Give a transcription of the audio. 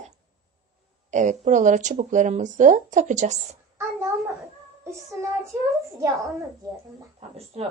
Evet, buralara çubuklarımızı takacağız. Anne ama üstünü örtüyoruz ya, onu diyorum ben. Tam üstüne.